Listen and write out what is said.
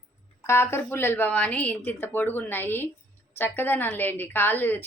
కాకర పుల్లలు భవాని ఇంత ఇంత పొడుగున్నాయి, చక్కదనం లేండి. కాళ్ళు.